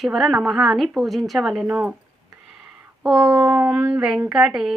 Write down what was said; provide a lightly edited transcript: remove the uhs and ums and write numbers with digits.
చివర నమః అని పూజించవలెను. ఓం వెంకటే.